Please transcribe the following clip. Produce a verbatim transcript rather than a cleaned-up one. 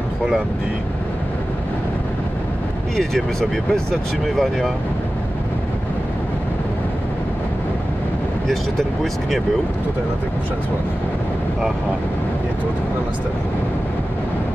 Holandii. I jedziemy sobie bez zatrzymywania. Jeszcze ten błysk nie był. Tutaj na tych przęsłach. Aha. Nie tu, tylko na następnym.